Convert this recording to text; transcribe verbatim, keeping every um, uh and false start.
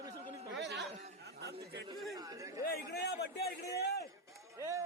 ए, इकडे या बड्डे, इकडे ये. ए.